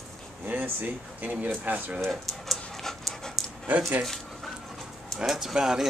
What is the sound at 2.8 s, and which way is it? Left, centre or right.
Pant, centre.